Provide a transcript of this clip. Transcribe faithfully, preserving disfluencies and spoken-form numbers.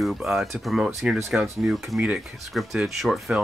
Uh, to promote Senior Discount's new comedic scripted short film.